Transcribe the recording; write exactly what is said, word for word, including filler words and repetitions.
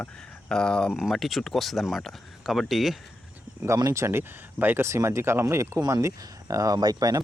మట్టి చుట్టుకొస్తుంది అనమాట. కాబట్టి గమనించండి, బైకర్స్ ఈ మధ్యకాలంలో ఎక్కువ మంది బైక్ పైన.